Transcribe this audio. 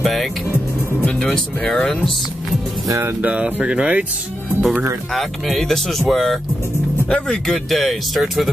Bank. Been doing some errands and friggin' right over here at Acme. This is where every good day starts with a